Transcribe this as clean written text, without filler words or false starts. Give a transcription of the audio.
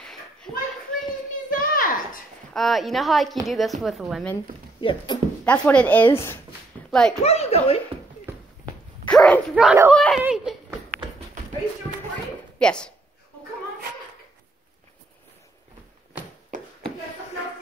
What cream is that? You know how like you do this with lemon? Yeah. That's what it is. Like, where are you going? Grinch, run away! Are you still recording? Yes. Well, come on back. You got something else?